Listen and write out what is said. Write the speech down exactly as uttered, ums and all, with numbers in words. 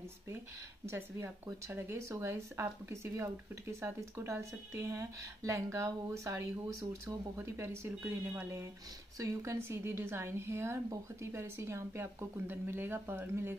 इस पे जैसे भी आपको अच्छा लगे। सो गाइस, आप किसी भी आउटफिट के साथ इसको डाल सकते हैं, लहंगा हो, साड़ी हो, सूट्स हो, बहुत ही प्यारी सी लुक देने वाले हैं। So you can see the design here. बहुत ही प्यारे से यहाँ पे आपको कुंदन मिलेगा, पर्ल मिलेगा।